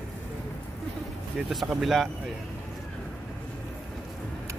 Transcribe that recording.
Dito sa kabila, ayan.